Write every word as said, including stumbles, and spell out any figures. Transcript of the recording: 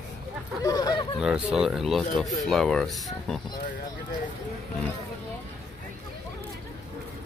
There's a lot of flowers. Mm.